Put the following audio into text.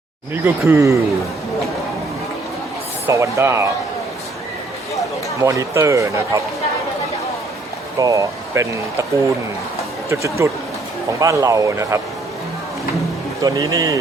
นี่ก็คือ สวันด้า มอนิเตอร์นะครับ ก็เป็นตระกูล จุดๆๆของบ้านเรานะครับ ตัวนี้นี่